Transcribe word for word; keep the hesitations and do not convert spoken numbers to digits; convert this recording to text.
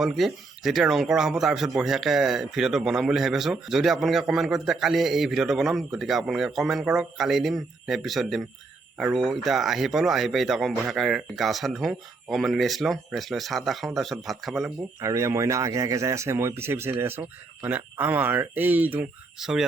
হ'ল কি, যেতিয়া ৰং কৰা হ'ব তাৰপিছত বঢ়িয়াকৈ ভিডিঅ'টো বনাম বুলি ভাবি আছোঁ। যদি আপোনালোকে কমেণ্ট কৰে, তেতিয়া কালি এই ভিডিঅ'টো বনাম। গতিকে আপোনালোকে কমেণ্ট কৰক, কালি দিম নে পিছত দিম। আৰু এতিয়া আহি পালোঁ, আহি পাই এতিয়া অকণমান বঢ়িয়াকৈ গা চা ধুওঁ, অকণমান ৰেষ্ট লওঁ, ৰেষ্ট লৈ চাহ তাহ খাওঁ, তাৰপিছত ভাত খাব লাগিব। আৰু এয়া মইনা আগে আগে যাই আছে, মই পিছে পিছে যাই আছোঁ। মানে আমাৰ এইটো চৰিয়া।